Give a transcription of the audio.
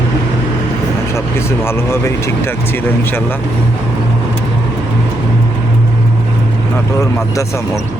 সব কিছু ভালোভাবেই ঠিকঠাক ছিল ইনশাল্লাহ। নাটোর মাদ্রাসা মোড়।